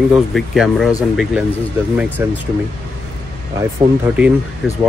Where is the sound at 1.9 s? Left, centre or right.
Centre.